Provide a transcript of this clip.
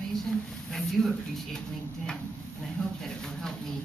But I do appreciate LinkedIn, and I hope that it will help me.